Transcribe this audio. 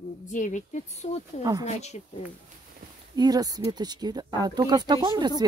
9500, значит. И расцветочки. А только в таком расцветке?